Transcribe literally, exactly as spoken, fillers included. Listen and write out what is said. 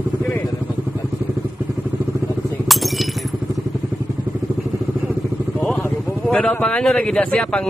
Pero pang ano ra gid siya, pang.